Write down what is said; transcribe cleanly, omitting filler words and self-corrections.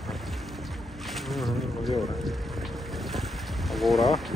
मजे हो रहा है। अंगोरा।